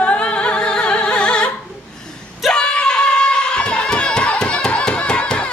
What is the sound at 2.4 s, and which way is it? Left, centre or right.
Music, centre.